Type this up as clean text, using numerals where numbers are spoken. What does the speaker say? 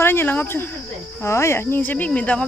རང་གཉིས་ལ་50། ཨ་ཡ་སྙིང་རྗེ་མིག་མི་འདུག